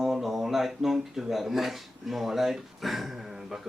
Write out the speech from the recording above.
No light, no thank you very much. No light. Bak.